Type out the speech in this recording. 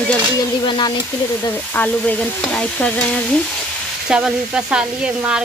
जल्दी जल्दी बनाने के लिए। तो उधर आलू बैगन फ्राई कर रहे हैं अभी, चावल भी पसा लिए मार।